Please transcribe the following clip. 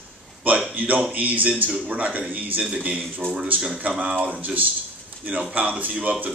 But you don't ease into it. We're not going to ease into games where we're just going to come out and just, pound a few up the